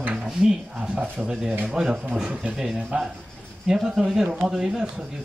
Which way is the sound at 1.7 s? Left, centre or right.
Centre.